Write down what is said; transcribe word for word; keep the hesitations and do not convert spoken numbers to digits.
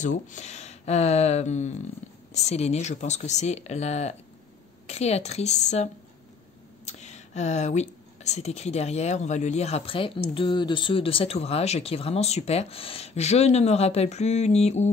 Euh, Séléné, je pense que c'est la créatrice. Euh, oui, c'est écrit derrière, on va le lire après, de, de, ce, de cet ouvrage qui est vraiment super. Je ne me rappelle plus ni où.